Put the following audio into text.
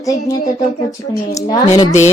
కృతజ్ఞతతో పుచ్చుకుని నేను.